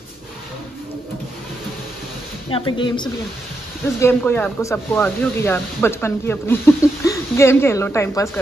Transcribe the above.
यहाँ पे गेम्स भी हैं। इस गेम को यार को सबको आ गई होगी याद बचपन की अपनी। गेम खेल लो, टाइम पास कर।